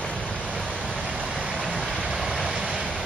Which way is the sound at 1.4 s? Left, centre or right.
Right.